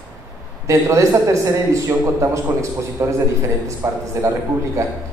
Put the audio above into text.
Dentro de esta tercera edición contamos con expositores de diferentes partes de la República.